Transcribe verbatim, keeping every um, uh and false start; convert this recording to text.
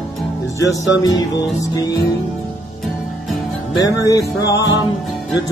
is just some evil scheme. A memory from the